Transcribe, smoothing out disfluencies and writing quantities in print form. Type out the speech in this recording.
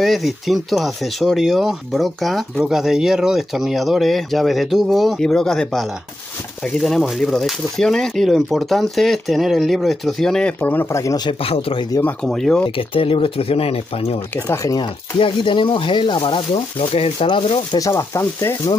Distintos accesorios, brocas, brocas de hierro, destornilladores, llaves de tubo y brocas de pala. Aquí tenemos el libro de instrucciones y lo importante es tener el libro de instrucciones, por lo menos para quien no sepa otros idiomas como yo, que esté el libro de instrucciones en español, que está genial. Y aquí tenemos el aparato, lo que es el taladro, pesa bastante, no es